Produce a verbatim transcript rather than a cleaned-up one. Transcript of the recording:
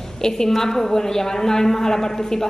Y sin más, pues bueno, llamar una vez más a la participación.